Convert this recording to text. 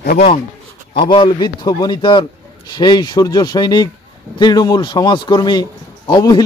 এবং আবাল বৃদ্ধ বনিতার সেই সূর্য সৈনিক তৃণমূল সমাজকর্মী অবহেলিত।